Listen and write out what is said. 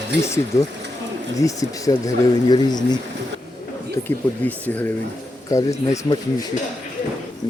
200 до 250 гривень різні. Такі по 200 гривень. Кажуть, найсмачніші.